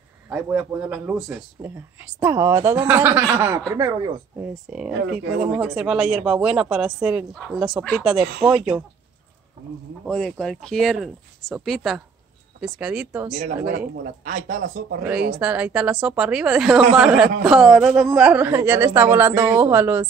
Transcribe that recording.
Ahí voy a poner las luces. Es todo, don Barra. Primero Dios. Pues sí, aquí podemos observar la hierbabuena para hacer la sopita de pollo. O de cualquier sopita. Pescaditos. Mira la mora como la... Ah, ahí está la sopa arriba. Ahí está la sopa arriba de Don Barra. Todo, Don Barra. Ya le está volando ojo a los...